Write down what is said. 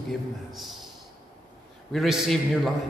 Forgiveness. We receive new life.